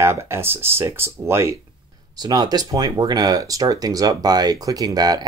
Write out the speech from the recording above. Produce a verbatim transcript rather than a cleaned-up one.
S six Lite. So now at this point, we're gonna start things up by clicking that